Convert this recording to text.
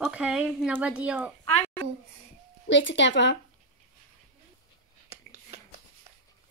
Okay, now ready up. We're together.